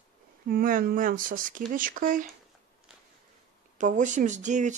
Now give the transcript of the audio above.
Мэн-Мэн со скидочкой по 89.